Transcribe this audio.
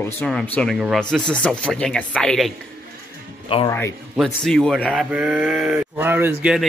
Sorry, I'm sounding a rust. This is so freaking exciting. Alright, let's see what happens. Crowd is getting.